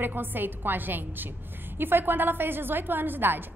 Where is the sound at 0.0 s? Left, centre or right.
Right.